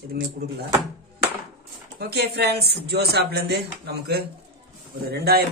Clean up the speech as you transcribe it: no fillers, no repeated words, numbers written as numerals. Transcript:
எதுவுமே கொடுக்கல. Okay friends, Jio ஷாப்லேருந்து நமக்கு ஒரு 2000.